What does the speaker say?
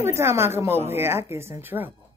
Every time I come over here, I get in trouble.